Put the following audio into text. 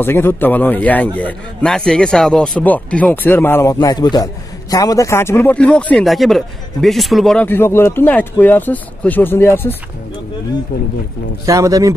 Ekan, to'rtta balon yangi. Nasiyaga savdosi bor. Telefon qilsanglar, ma'lumotni aytib o'tadi. Kamida qancha pul bor telefon qilsa endi, aka, bir 500 puli bor ham telefon qilyapti, aytib qo'yapsiz, qilishaversin deyapsiz. 1000 puli bor qilaversin. Kamida 1000.